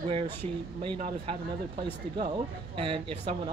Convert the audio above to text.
Where she may not have had another place to go, and if someone